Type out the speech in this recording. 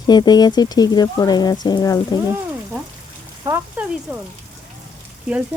খেতে গেছি, ঠিকরে পড়ে গেছে গাল থেকে। শক্ত ভীষণ। কি হয়েছে?